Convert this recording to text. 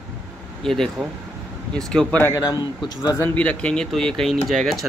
ये देखो, इसके ऊपर अगर हम कुछ वज़न भी रखेंगे तो ये कहीं नहीं जाएगा, छत।